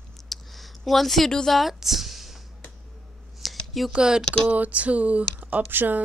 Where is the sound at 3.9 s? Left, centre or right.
Centre.